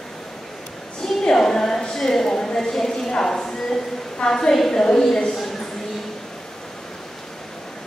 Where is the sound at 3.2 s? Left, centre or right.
Centre.